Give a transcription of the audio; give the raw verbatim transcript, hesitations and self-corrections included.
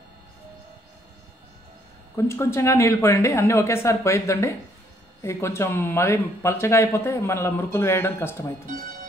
కొంచెం కొంచెంగా నీళ్ళు పోయండి, అన్నీ ఒకేసారి పోయిద్దండి. ఇది కొంచెం మరీ పలచగా అయిపోతే మళ్ళీ మురుకులు వేయడం కష్టమవుతుంది.